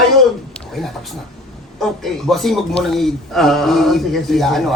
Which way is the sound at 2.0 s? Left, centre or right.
Centre.